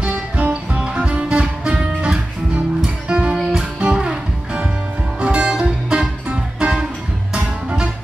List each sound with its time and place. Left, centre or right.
0.0 s music: right
3.3 s music: centre
3.9 s music: centre